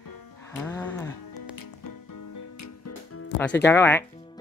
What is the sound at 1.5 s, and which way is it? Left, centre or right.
Music, left.